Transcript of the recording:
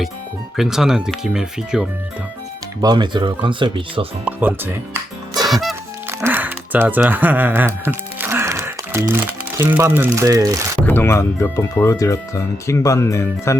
있고 괜찮은 느낌의 피규어입니다. 마음에 들어요. 컨셉이 있어서. 두 번째, 짜잔. 이 킹 받는데 그동안 몇 번 보여드렸던 킹 받는.